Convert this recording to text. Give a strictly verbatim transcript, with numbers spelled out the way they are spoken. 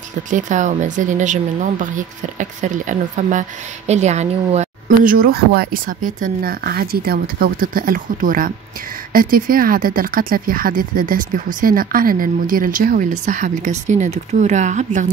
ثلاثة، وما زال ينجم ال nombre يكثر أكثر لأنه فما اللي يعانيوا من جروح وإصابات عديدة متفاوتة الخطورة. ارتفاع عدد القتلى في حادثة دهس بحسينة. أعلن المدير الجهوي للصحة بالقصرين الدكتور عبد الغني.